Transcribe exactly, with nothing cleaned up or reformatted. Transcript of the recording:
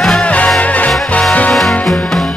(no speech)